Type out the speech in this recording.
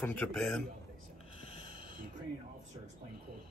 From Japan. The Ukrainian officer explained, quote,